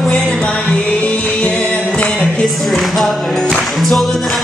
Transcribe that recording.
Wind in my ear, and then I kissed her and hugged her and told her that I.